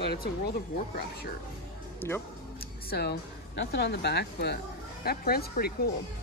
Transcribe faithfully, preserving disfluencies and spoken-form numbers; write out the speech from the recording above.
But it's a World of Warcraft shirt. Yep. So nothing on the back, but that print's pretty cool.